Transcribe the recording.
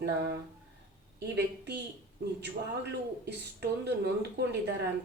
ಈ ವ್ಯಕ್ತಿ ನಿಜವಾಗ್ಲೂ ಇಷ್ಟೊಂದು ನೊಂದ್ಕೊಂಡಿದ್ದಾರ.